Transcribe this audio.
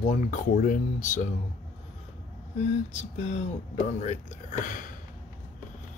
One quart in, so it's about done right there.